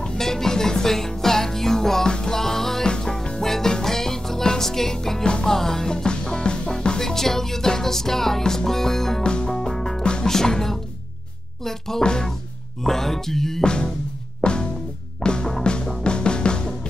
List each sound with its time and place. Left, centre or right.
0.0 s music: centre
5.2 s music: left
5.5 s music: centre
9.2 s music: left
9.5 s music: centre
12.0 s speech: centre
12.8 s music: centre
13.7 s speech: left
14.4 s music: left